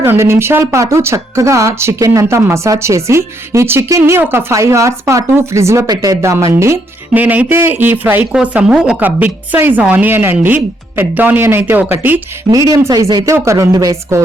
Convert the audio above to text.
2 నిమిషాల పాటు చక్కగా చికెన్ అంతా మసాజ్ చేసి ఈ చికెన్ ని ఒక 5 అవర్స్ పాటు ఫ్రిడ్జ్ లో పెట్టేద్దామండి. నేనైతే ఈ ఫ్రై కోసము ఒక big size onion అండి, పెద్ద ఆనియన్ అయితే ఒకటి, మీడియం సైజ్ అయితే ఒక 2 వేసుకోవచ్చు.